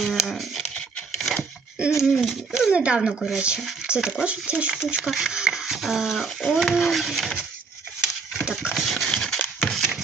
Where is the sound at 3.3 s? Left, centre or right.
Centre.